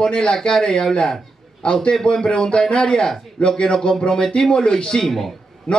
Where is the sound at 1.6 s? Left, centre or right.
Left.